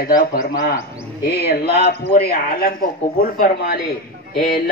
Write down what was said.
फरमा। ए अल्लाह, पूरे आलम को कबूल फरमा ले। ए।